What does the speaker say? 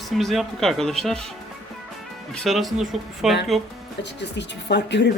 Testimizi yaptık arkadaşlar. İkisi arasında çok bir fark yok. Açıkçası hiçbir fark göremedim.